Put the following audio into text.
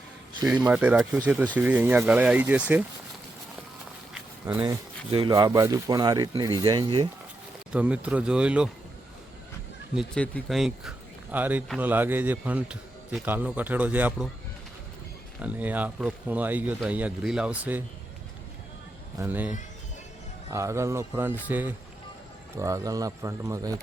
સીડી માટે રાખ્યું છે, તો સીડી અહીંયા ગળે આવી જશે. અને જોઈ લો, આ બાજુ પણ આ રીતની ડિઝાઇન છે. તો મિત્રો, જોઈ લો, નીચેથી કંઈક આ રીતનો લાગે છે ફ્રન્ટ, જે કાલનો કઠેડો છે આપણો. અને આ આપણો ખૂણો આવી ગયો, તો અહીંયા ગ્રીલ આવશે. અને આ આગળનો ફ્રન્ટ છે, તો આગળના ફ્રન્ટમાં કંઈક.